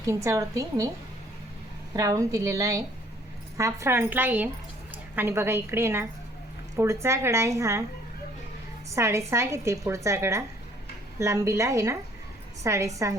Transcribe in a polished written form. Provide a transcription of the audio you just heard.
इंचावरती मी round दिलेला आहे. हा फ्रंटला येईल. आणि बघा इकडे ना पुढचा गडा आहे, हा 6.5 घेते. पुढचा गडा लांबीला आहे ना 6.5.